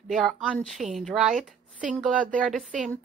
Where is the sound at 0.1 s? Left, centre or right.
Centre.